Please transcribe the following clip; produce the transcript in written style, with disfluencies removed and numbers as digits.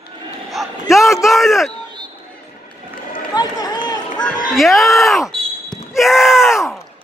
Doug, fight it! Yeah! Yeah!